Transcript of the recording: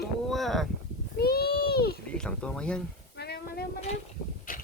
ตัว นี่ นี่สองตัวมายัง มาเร็วมาเร็วมาเร็ว